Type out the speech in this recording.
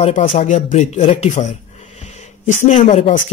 हमारे पास आ गया bridge rectifier. इसमें हमारे पास।